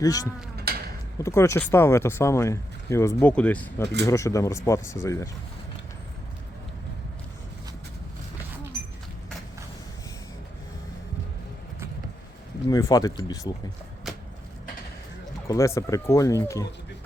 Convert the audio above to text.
Отлично. Ну то, коротше, став це саме, його збоку десь, я тобі гроші дам, розплатися зайдеш. Думаю, фатить тобі, слухай. Колеса прикольненькі.